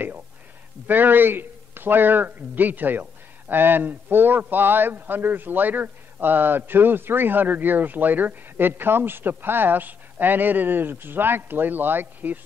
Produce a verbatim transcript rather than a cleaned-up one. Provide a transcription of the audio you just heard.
Very clear detail. And four, five hundred later, uh, two, three hundred years later, it comes to pass, and it is exactly like he